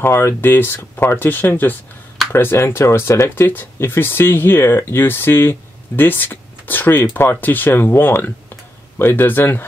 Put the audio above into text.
Hard disk partition. Just press enter or select it. If you see here, you see disk 3 partition 1, but it doesn't.